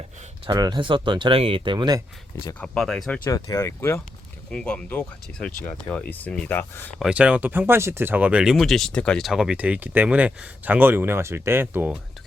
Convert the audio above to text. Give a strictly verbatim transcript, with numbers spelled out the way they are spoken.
잘 했었던 차량이기 때문에 이제 갑바닥이 설치가 되어 있고요. 공구함도 같이 설치가 되어 있습니다. 어, 이 차량은 또 평판 시트 작업에 리무진 시트까지 작업이 되어 있기 때문에 장거리 운행하실 때 또.